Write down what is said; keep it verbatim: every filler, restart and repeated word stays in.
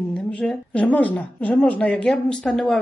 Innym, że, że można, że można. Jak ja bym stanęła